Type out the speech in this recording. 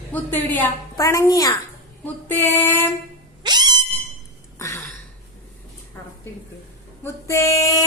മുത്തെവിടെയാ? പിണങ്ങിയാ? മുത്തേ, കറക്റ്റ് കിട്ടി. മുത്തേ.